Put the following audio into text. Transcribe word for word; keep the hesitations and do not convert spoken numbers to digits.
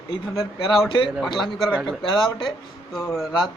এই ধরনের প্যারা ওঠে, পাগলামি করার একটা প্যারা ওঠে। তো রাত।